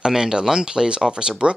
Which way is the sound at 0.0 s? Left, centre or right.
Right.